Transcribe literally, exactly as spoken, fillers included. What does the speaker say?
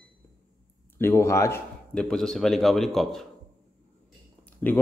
Ligou o rádio, depois você vai ligar o helicóptero. Ligou.